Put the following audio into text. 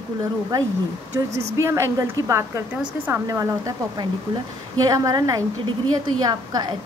होगा ये, जो जिस भी हम एंगल की बात करते हैं उसके सामने वाला होता है परपेंडिकुलर। ये हमारा 90 डिग्री है तो ये आपका।